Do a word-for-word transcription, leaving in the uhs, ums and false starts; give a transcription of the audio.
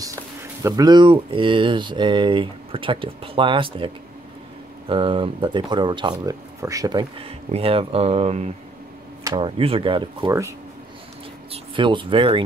The blue is a protective plastic um, that they put over top of it for shipping. We have um, our user guide, of course. It feels very